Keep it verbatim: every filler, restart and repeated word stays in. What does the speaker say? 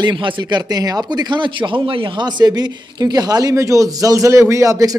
तालीम हासिल करते हैं। आपको दिखाना चाहूँगा यहाँ से भी, क्योंकि हाल ही में जो ज़लज़ले हुई आप देख सकते।